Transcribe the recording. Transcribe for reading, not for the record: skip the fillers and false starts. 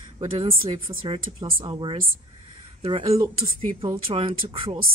We didn't sleep for 30 plus hours. There are a lot of people trying to cross.